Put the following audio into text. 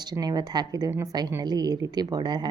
ಅಷ್ಟನ್ನೇ ಇವತ್ತು ಹಾಕಿದ್ದು. ಫೈನಲಿ ಈ ರೀತಿ ಬಾರ್ಡರ್.